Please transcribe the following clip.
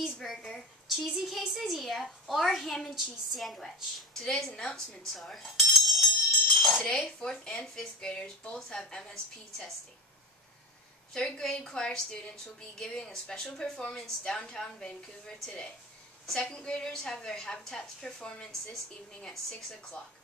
Cheeseburger, cheesy quesadilla, or ham and cheese sandwich. Today's announcements are: today, 4th and 5th graders both have MSP testing. 3rd grade choir students will be giving a special performance downtown Vancouver today. 2nd graders have their Habitats performance this evening at 6 o'clock.